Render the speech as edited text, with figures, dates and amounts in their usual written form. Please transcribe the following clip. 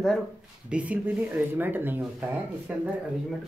अंदर disciplinary arrangement नहीं होता है, इसके अंदर अरेंजमेंट।